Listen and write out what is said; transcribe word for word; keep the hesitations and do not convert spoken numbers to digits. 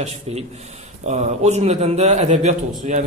Kəşf deyil. O cümlədən də ədəbiyyat olsun. Yəni.